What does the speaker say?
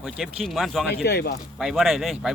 ข่อยเจ็บคิงมา2 อาทิตย์ ไม่เจยบ่ ไปบ่ได้เลยไป